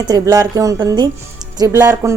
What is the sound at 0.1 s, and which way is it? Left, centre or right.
Speech, right.